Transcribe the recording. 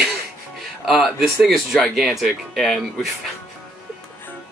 This thing is gigantic, and we.